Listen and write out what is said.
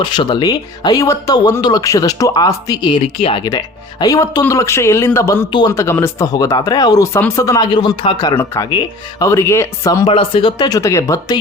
ವರ್ಷದಲ್ಲಿ 51 ಲಕ್ಷದಷ್ಟು ಆಸ್ತಿ ಏರಿಕೆಯಾಗಿದೆ. 51 ಲಕ್ಷ ಎಲ್ಲಿಂದ ಬಂತು ಅಂತ ಗಮನಿಸ್ತಾ ಹೋಗೋದಾದ್ರೆ, ಅವರು ಸಂಸದನಾಗಿರುವಂತಹ ಕಾರಣಕ್ಕಾಗಿ ಅವರಿಗೆ ಸಂಬಳ ಸಿಗುತ್ತೆ, ಜೊತೆಗೆ ಭತ್ಯೆ.